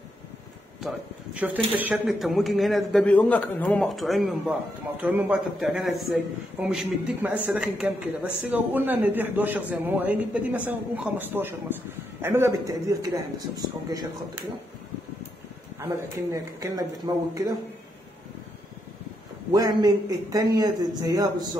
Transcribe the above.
طيب شفت انت الشكل التمويجي اللي هنا ده بيقول لك ان هما مقطوعين من بعض، مقطوعين من بعض. طب تعملها إزاي؟ هو مش مديك مقاس داخل كام كده، بس لو قلنا ان دي 11 زي ما هو قايل يبقى دي مثلا نقول 15 مثلا. اعملها بالتقدير كده يا هندسة. بص أقوم جاي شايل خط كده، عمل اكنك بتموج كده، واعمل التانية زيها بالظبط.